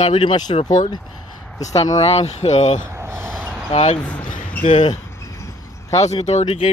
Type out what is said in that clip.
Not really much to report this time around. The Housing Authority gave